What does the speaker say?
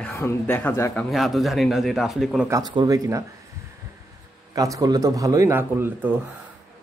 এখন দেখা যাক, আমি আদৌ জানি না যে এটা আসলে কোনো কাজ করবে কিনা। কাজ করলে তো ভালোই, না করলে তো।